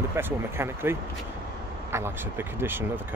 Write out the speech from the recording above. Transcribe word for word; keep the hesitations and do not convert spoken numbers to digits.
The better one mechanically, and like I said, the condition of the car.